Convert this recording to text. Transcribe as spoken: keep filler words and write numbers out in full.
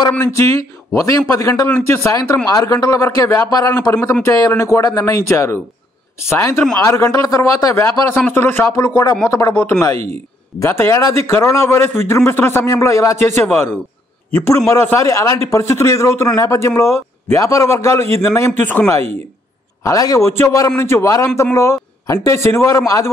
వారం నుంచి ఉదయం పది గంటల నుంచి సాయంత్రం ఆరు గంటల వరకే వ్యాపారాలను పరిమితం చేయాలని కూడా నిర్ణయించారు. సాయంత్రం ఆరు గంటల తర్వాత వ్యాపార సంస్థలు, షాపులు కూడా మూతపడబోతున్నాయి. గత ఏడాది కరోనా వైరస్ విజృంభిస్తున్న సమయంలో ఇలా చేసేవారు. ఇప్పుడు మరోసారి అలాంటి పరిస్థితులు ఎదురవుతున్న నేపథ్యంలో వ్యాపార వర్గాలు ఈ నిర్ణయం తీసుకున్నాయి. అలాగే వచ్చే వారం నుంచి వారాంతంలో అంటే శనివారం, ఆదివారం.